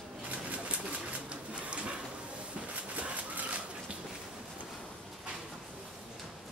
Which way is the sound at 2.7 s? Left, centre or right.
Right.